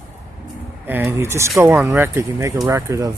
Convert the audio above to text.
And you just go on record, you make a record of